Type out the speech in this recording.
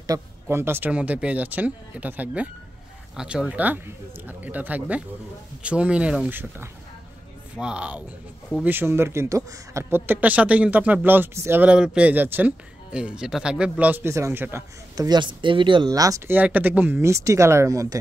একটা কন্ট্রাস্টের মধ্যে পেয়ে যাচ্ছেন। এটা থাকবে আঁচলটা আর এটা থাকবে জমিনের অংশটা। ওয়াও, খুবই সুন্দর কিন্তু। আর প্রত্যেকটার সাথে কিন্তু আপনার blouse piece available পেয়ে যাচ্ছেন। এই যেটা থাকবে ব্লাউজ পিসের অংশটা। তো ভিউয়ার্স, এই ভিডিও লাস্ট এই আরেকটা দেখবো মিষ্টি কালারের মধ্যে।